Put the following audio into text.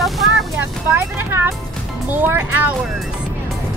So far, we have 5.5 more hours.